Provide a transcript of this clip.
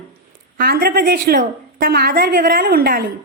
ఆంధ్రప్రదేశ్లో తమ ఆధార్ వివరాలు ఉండాలి.